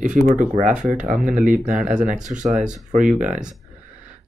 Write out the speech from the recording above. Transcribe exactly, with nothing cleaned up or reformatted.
If you were to graph it, I'm gonna leave that as an exercise for you guys.